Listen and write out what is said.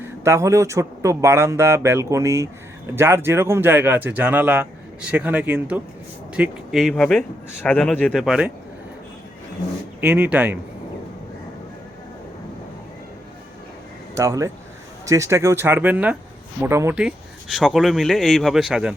তাহলেও ছোট্ট বারান্দা, ব্যালকনি, যার যেরকম জায়গা আছে, জানালা, সেখানে কিন্তু ঠিক এইভাবে সাজানো যেতে পারে এনি টাইম। তাহলে চেষ্টা কেউ ছাড়বেন না, মোটামুটি সকলে মিলে এইভাবে সাজান।